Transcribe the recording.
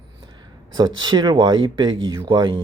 그래서 7y 빼기 6y.